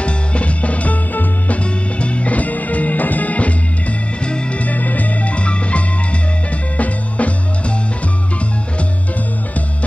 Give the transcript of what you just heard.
(no speech)